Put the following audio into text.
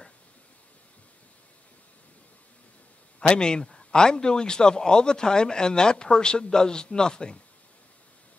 I mean, I'm doing stuff all the time, and that person does nothing.